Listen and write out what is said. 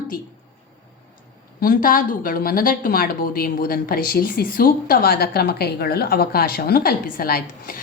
ಮುಂತಾದವುಗಳು ಮನದಟ್ಟು ಮಾಡಬಹುದು ಎಂಬುದನ್ನು ಪರಿಶೀಲಿಸಿ ಸೂಕ್ತವಾದ ಕ್ರಮ ಕೈಗೊಳ್ಳಲು ಅವಕಾಶವನ್ನು ಕಲ್ಪಿಸಲಾಯಿತು.